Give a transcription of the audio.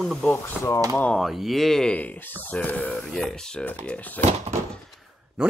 Unboxaamaan. Yes sir, yes sir, yes sir. No.